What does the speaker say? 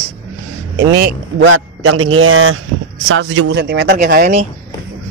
Ini buat yang tingginya 170 cm kayak saya nih.